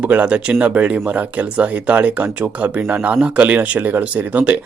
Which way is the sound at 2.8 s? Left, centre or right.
Right.